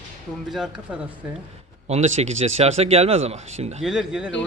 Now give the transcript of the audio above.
Dombili arka tarafta ya. Onu da çekeceğiz. Çağırsak gelmez ama şimdi. Gelir gelir.